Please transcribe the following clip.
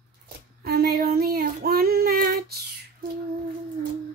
I might only have one match.